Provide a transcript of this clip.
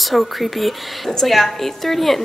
So creepy. It's like 8:30 at